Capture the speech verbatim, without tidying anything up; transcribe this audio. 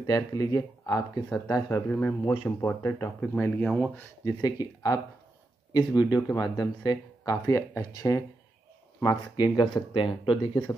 तैयार कर लीजिए। आपके सत्ताईस फरवरी में most important topic मैं लिया हूँ, जिससे कि आप इस वीडियो के माध्यम से काफ़ी अच्छे मार्क्स गेन कर सकते हैं। तो देखिए, सब।